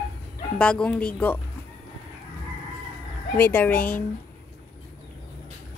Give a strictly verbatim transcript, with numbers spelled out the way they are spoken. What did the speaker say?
Bagong ligo. With the rain.